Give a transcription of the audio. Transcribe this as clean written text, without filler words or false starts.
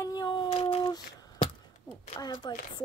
Manuals. I have like